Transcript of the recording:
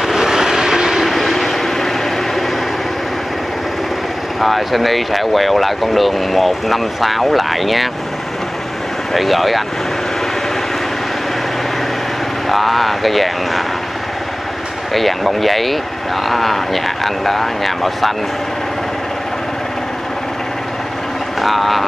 Rồi, Sunny sẽ quẹo lại con đường 156 lại nha, để gửi anh. Đó, cái dàn bông giấy đó, nhà anh đó, nhà màu xanh.